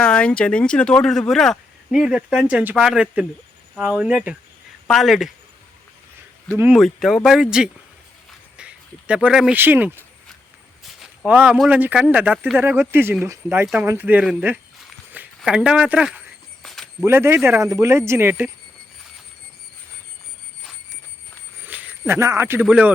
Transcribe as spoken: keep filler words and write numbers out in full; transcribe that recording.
ಇಂಚ ಇಂಚಿನ ತೋಡುದು ಪೂರ ನೀರು ದೆತ್ತ ಅಂಚೆ ಅಂಚೆ ಪಾಡ್ರೆ ಎತ್ತುಂಡು. ಆ ಒಂದೆಟ್ ಪಾಲೆಡ್ ದುಂಬು ಇತ್ತ ಒಬ್ಬ ವಿಜ್ಜಿ ಇತ್ತ ಪೂರ ಮಿಷಿನ್. ಆ ಮೂಲೊಂಜಿ ಕಂಡ ದತ್ತಿದರ ಗೊತ್ತಿಜಿಂದು ದಾಯ್ತ ಮಂತದೇರಿಂದು ಕಂಡ ಮಾತ್ರ ಬುಲದೇ ಇದ್ದಾರ ಅಂದ್ ಬುಲೆಜ್ಜಿ ನೇಟ್ ನನ್ನ ಆಟಿಡ್ ಬುಲೆ.